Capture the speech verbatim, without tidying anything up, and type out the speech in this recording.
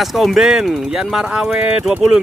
Kombin Yanmar A W dua puluh.